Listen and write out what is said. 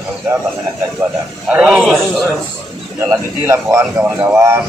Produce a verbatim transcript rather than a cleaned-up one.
Garuda Banteng Juada. Harus. Lanjuti laporan kawan-kawan.